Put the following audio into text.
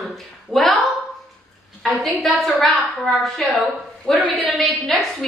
Well, I think that's a wrap for our show. What are we going to make next week?